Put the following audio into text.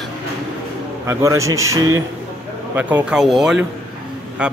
Agora a gente vai colocar o óleo.